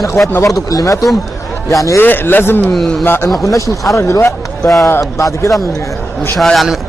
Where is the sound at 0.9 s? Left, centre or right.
Centre.